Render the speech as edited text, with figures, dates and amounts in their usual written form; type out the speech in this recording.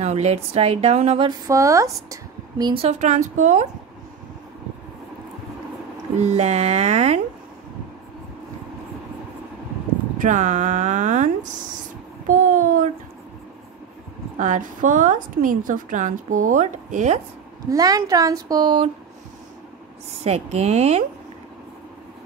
Now let's write down our first means of transport. Land transport. Our first means of transport is land transport. Second,